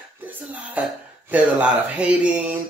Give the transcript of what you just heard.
There's a lot of hating.